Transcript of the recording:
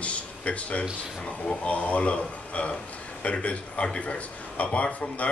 Textiles and all our heritage artifacts. Apart from that,